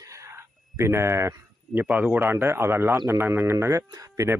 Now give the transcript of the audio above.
പിന്നെ ഇനിയിപ്പോൾ അതുകൂടാണ്ട് അതല്ല എന്നുണ്ടെന്നുണ്ടെങ്കിൽ പിന്നെ.